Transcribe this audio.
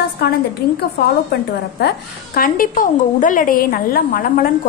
லாஸ்க்கான இந்த ட்ரிங்கை ஃபாலோ பண்ணிட்டு வரப்ப கண்டிப்பாக உங்கள் உடல் எடையை நல்லா மலமலன்னு.